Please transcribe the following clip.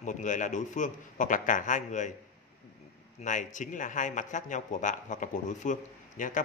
một người là đối phương, hoặc là cả hai người này chính là hai mặt khác nhau của bạn hoặc là của đối phương nhé. Các.